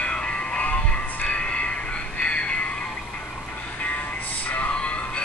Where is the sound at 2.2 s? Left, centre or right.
Left.